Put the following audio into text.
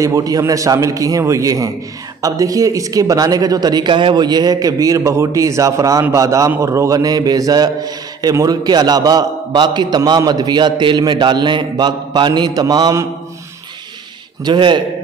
बूटी हमने शामिल की हैं वो ये हैं। अब देखिए इसके बनाने का जो तरीका है वो ये है कि बीर बहूटी, ज़ाफ़रान, बादाम और रोगन बेज़ा मुर्ग के अलावा बाकी तमाम अद्विया तेल में डालने, पानी तमाम जो है।